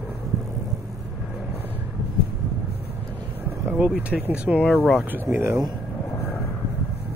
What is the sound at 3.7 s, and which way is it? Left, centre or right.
Vehicle, centre.